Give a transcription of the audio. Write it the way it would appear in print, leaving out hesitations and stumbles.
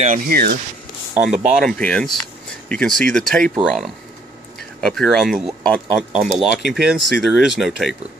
Down here on the bottom pins, you can see the taper on them. Up here on the locking pins, see there is no taper.